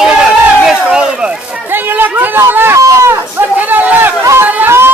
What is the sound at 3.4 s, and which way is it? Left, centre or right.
Chatter, right.